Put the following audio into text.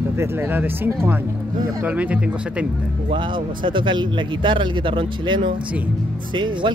Desde la edad de 5 años y actualmente tengo 70. Wow, o sea, toca la guitarra, el guitarrón chileno. Sí. Sí, igual.